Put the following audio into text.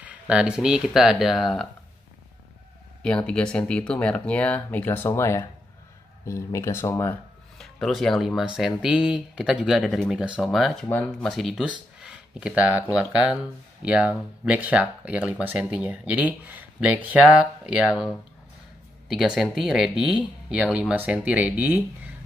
Nah, di sini kita ada yang 3 cm itu mereknya Megasoma ya. Nih, Megasoma. Terus yang 5 cm kita juga ada dari Megasoma, cuman masih di dus. Ini kita keluarkan yang Black Shark yang 5 cm-nya. Jadi Black Shark yang 3 cm ready, yang 5 cm ready.